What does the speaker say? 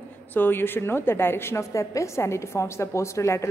So you should know the direction of the apex, and it forms the posterolateral